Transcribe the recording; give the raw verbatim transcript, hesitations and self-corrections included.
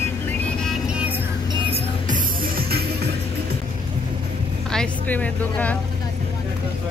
আইসক্রিমের দোকান।